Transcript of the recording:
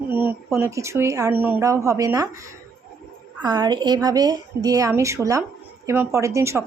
কোনো কিছুই আর নোংরাও হবে না। আর এভাবে দিয়ে আমি শুলাম এবং পরের দিন সকাল।